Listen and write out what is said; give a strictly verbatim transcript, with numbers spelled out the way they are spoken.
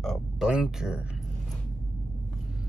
A blinker.